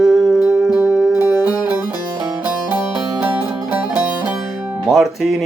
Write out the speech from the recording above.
Martini.